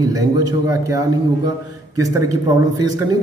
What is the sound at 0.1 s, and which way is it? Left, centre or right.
Speech, centre.